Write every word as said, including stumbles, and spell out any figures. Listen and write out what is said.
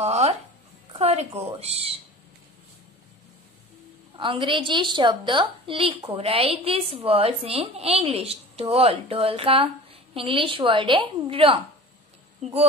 और खरगोश। अंग्रेजी शब्द लिखो। Write this words in English. ढोल, ढोल का इंग्लिश वर्ड है ड्रम। गो।